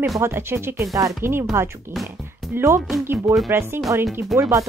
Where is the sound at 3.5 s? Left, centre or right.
Right.